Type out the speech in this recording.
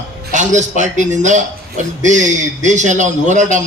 ಕಾಂಗ್ರೆಸ್ ಪಾರ್ಟಿನಿಂದ ಒಂದು ದೇಶ ಎಲ್ಲ ಒಂದು ಹೋರಾಟ.